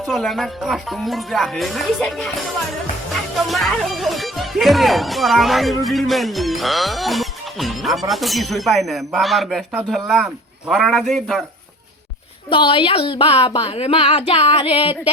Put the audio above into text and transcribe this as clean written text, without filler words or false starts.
চলে না, কাস্টমার যে আহে না। কিসের কাস্টমার? কাস্টমার। কে রে, তোরা আমাকে গিরি মারলি। আমরা তো কিছুই পাই না। বাবার বেশটা ধরলাম, ধরাটা যেই ধর। দয়াল বাবার মাজারে।